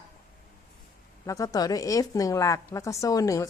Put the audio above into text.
แล้วก็ต่อด้วย F 1หลัก แล้วก็โซ่1